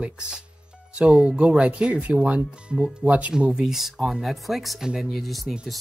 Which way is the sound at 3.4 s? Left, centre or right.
Centre.